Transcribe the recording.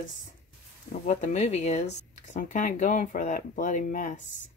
Of what the movie is, because I'm kind of going for that bloody mess.